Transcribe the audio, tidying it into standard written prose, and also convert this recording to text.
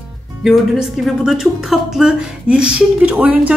Gördüğünüz gibi bu da çok tatlı yeşil bir oyuncak.